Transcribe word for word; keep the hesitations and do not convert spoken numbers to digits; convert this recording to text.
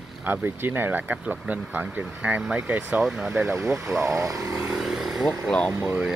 Ở vị trí này là cách Lộc Ninh khoảng chừng hai mấy cây số nữa. Đây là quốc lộ quốc lộ mười.